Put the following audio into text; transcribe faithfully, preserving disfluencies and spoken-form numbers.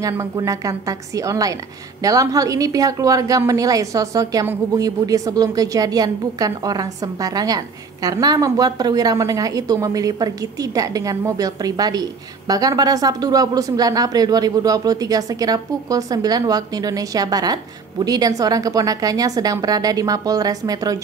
Menggunakan taksi online. Dalam hal ini pihak keluarga menilai sosok yang menghubungi Budi sebelum kejadian bukan orang sembarangan, karena membuat perwira menengah itu memilih pergi tidak dengan mobil pribadi. Bahkan pada Sabtu dua puluh sembilan April dua ribu dua puluh tiga sekira pukul sembilan waktu Indonesia Barat, Budi dan seorang keponakannya sedang berada di Mapolres Metro